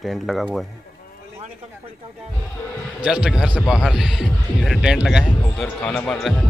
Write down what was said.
Tent लगा हुआ है। जस्ट घर से बाहर इधर टेंट लगा है, उधर खाना बन रहा है।